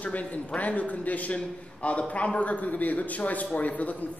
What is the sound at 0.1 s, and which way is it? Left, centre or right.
A man's voice, left.